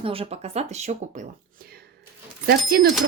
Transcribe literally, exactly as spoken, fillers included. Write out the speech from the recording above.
Вже показати, що купила. За акційною.